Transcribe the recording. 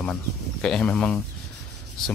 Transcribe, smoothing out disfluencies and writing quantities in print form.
Teman. Kayaknya memang.